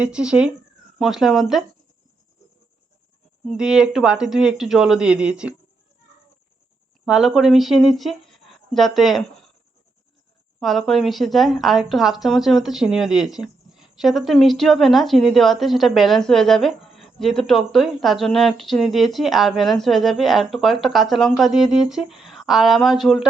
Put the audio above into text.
দিচ্ছি সেই মশলার মধ্যে দিয়ে একটু বাটি ধুয়ে একটু জলও দিয়ে দিয়েছি। ভালো করে মিশিয়ে নিচ্ছি যাতে ভালো করে মিশে যায়। আর একটু হাফ চামচের মতো চিনিও দিয়েছি। সেটাতে মিষ্টি হবে না, চিনি দেওয়াতে সেটা ব্যালেন্স হয়ে যাবে। যেহেতু টক দই তার জন্য একটু চিনি দিয়েছি আর ব্যালেন্স হয়ে যাবে। আর একটু কয়েকটা কাঁচা লঙ্কা দিয়ে দিয়েছি। আর আমার ঝোলটা।